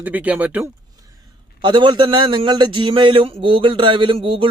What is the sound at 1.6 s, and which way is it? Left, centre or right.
A man's voice, centre.